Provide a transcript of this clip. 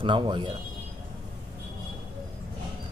वगैरह।